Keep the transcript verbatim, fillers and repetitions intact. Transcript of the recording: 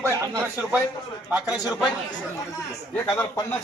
रुपये, अकराशे रुपये, अकराशे रुपये, एक हजार पन्नास.